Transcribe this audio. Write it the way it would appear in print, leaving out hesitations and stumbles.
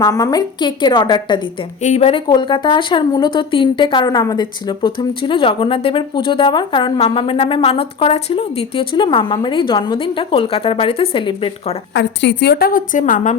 মামামের কেকের অর্ডারটা দিতে। এইবারে কলকাতা আসার মূলত তিনটে কারণ আমাদের ছিল। প্রথম ছিল জগন্নাথ দেবের পুজো দেওয়ার, কারণ মামামের নামে মানত করা ছিল। দ্বিতীয় ছিল মামামের এই জন্মদিনটা কলকাতার বাড়িতে সেলিব্রেট করা। আর তৃতীয়টা হচ্ছে মামাম।